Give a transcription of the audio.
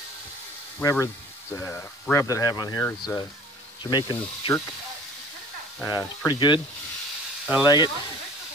Weber rub that I have on here is Jamaican jerk. It's pretty good. I like it.